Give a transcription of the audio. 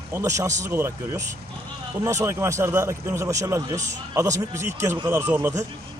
Onu da şanssızlık olarak görüyoruz. Bundan sonraki maçlarda rakiplerimize başarılar diliyoruz. Adasimit bizi ilk kez bu kadar zorladı.